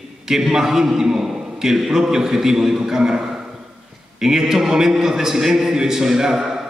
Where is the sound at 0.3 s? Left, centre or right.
Centre.